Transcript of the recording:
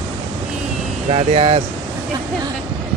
Y Gracias.